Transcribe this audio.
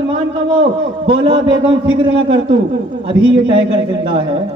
सलमान का वो बोला बेगम फिक्र ना कर तू, अभी ये टाइगर जिंदा है।